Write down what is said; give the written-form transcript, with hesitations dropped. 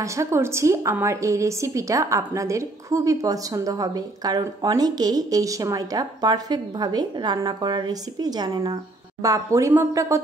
আশা করছি আমার এই রেসিপিটা আপনাদের খুবই পছন্দ হবে, কারণ অনেকেই এই সেমাইটা পারফেক্টভাবে রান্না করার রেসিপি জানে না বা পরিমাপটা কত।